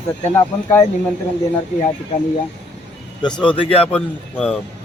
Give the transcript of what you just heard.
तर त्यांना आपण काय निमंत्रण देणार की ह्या ठिकाणी या? कसं होतं की आपण